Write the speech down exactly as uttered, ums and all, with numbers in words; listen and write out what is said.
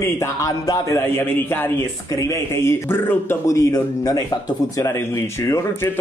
Vita, andate dagli americani e scrivetegli: brutto budino, non hai fatto funzionare il glitch, io non c'entro.